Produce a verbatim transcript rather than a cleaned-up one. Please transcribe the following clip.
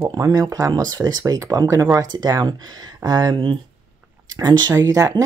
What my meal plan was for this week, but I'm gonna write it down um, and show you that next.